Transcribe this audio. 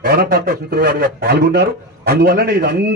ప్రధాన పాత్ర సూత్రధారిగా పాల్గొన్నారు. అందువల్లనే ఇది.